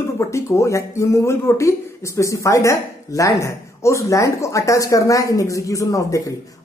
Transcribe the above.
Property को, या immovable property specified है, लैंड है, और उस लैंड को अटैच करना है in execution of decree.